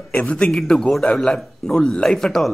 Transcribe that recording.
Everything into God, I will have no life at all.